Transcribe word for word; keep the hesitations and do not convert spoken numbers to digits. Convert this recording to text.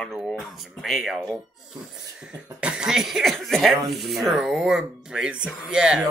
Who owns the mail. That's owns the mail. True. Basically, yeah.